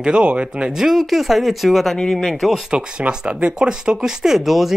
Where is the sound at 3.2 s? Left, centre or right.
Right; by 4.7 s centre.